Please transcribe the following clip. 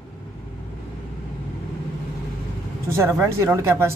చూసారా ఫ్రెండ్స్, ఈ రెండు కెపాసిటర్.